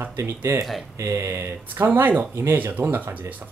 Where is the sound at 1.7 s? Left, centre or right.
Right.